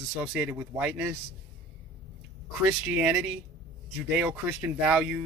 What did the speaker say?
Associated with whiteness, Christianity, Judeo-Christian values.